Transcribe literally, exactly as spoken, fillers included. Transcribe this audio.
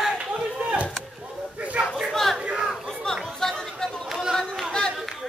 Osman! Osman! Offside'e dikkat ol! Offside'e dikkat!